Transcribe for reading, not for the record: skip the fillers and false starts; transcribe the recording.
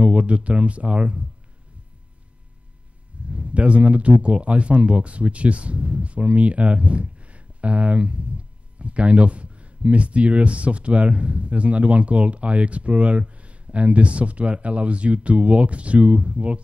What the terms are. There's another tool called iFunbox, which is for me a kind of mysterious software. There's another one called iExplorer, and this software allows you to walk through